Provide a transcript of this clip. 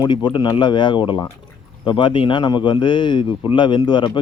மூடி போட்டு நல்லா வேக விடலாம். இப்போ பார்த்தீங்கன்னா நமக்கு வந்து இது ஃபுல்லாக வெந்து வரப்போ.